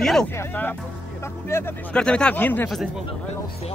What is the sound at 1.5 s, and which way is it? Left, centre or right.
Speech, left.